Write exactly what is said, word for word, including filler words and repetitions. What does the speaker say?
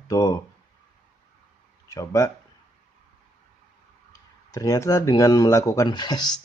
Tuh. Coba. Ternyata dengan melakukan restart.